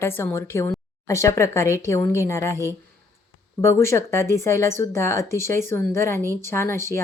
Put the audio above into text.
समोर ठेवून अशा प्रकारे ठेवून घेणार आहे. बघू शकता, दिसायला सुद्धा अतिशय सुंदर आणि छान अशी.